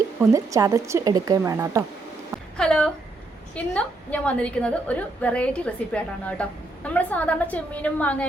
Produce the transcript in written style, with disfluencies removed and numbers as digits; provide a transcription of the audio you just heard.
ഒന്ന് ചതച്ച് എടുക്കുകയും വേണം കേട്ടോ. ഹലോ, ഇന്നും ഞാൻ വന്നിരിക്കുന്നത് ഒരു വെറൈറ്റി റെസിപ്പി ആയിട്ടാണ് കേട്ടോ. നമ്മൾ സാധാരണ ചെമ്മീനും മാങ്ങ.